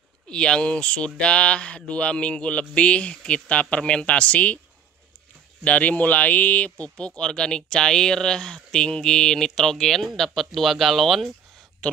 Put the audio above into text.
yang sudah 2 minggu lebih kita fermentasi. Dari mulai pupuk organik cair tinggi nitrogen dapat 2 galon.